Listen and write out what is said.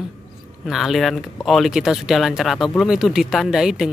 Nah, aliran oli kita sudah lancar atau belum itu ditandai